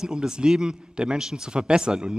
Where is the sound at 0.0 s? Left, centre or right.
Centre.